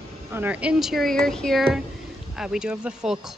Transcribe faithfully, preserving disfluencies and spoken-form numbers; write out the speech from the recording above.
On our interior here, uh, we do have the full